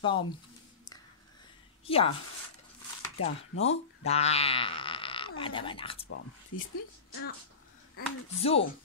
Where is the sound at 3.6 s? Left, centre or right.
Centre.